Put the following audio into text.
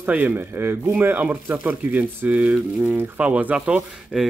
Dostajemy gumy, amortyzatorki, więc chwała za to.